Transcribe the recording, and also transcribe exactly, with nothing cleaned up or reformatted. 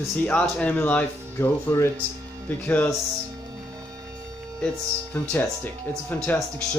To see Arch Enemy live, go for it, because it's fantastic. It's a fantastic show.